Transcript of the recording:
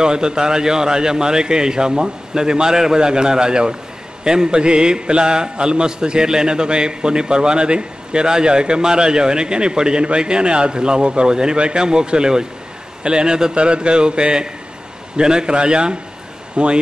હોય તો તારા જેવો રાજા મારે કંઈ હિસાબમાં નથી, મારે બધા ઘણા રાજા હોય. એમ પછી પેલા અલમસ્ત છે એટલે એને તો કંઈ કોની પરવા નથી કે રાજા હોય કે મહારાજા હોય, એને ક્યાં પડી છે, એની પાસે ક્યાં હાથ લાંબો કરવો છે, એની પાસે ક્યાં મોક્ષ લેવો છે. એટલે એને તો તરત કહ્યું કે જનક રાજા, હું અહીંયા